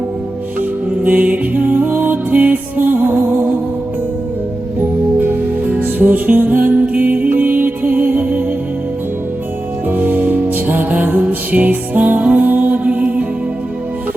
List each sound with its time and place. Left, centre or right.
1.0 s music: right
5.2 s music: right
10.0 s music: right